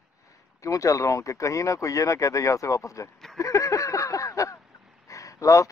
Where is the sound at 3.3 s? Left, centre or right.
Left.